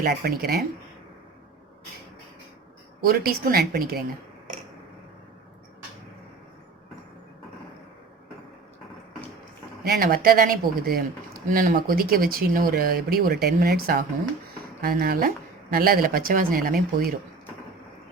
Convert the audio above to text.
Add பண்ணிக்கிறேன். ஒரு teaspoon add பண்ணிக்கிறேங்க. ஏன்னா நான் வத்த தானே போகுது, இன்னும் நம்ம கொதிக்க வச்சு இன்னும் ஒரு எப்படி ஒரு 10 மினிட்ஸ் ஆகும். அதனால் நல்லா அதில் பச்சை வாசனை எல்லாமே போயிடும்.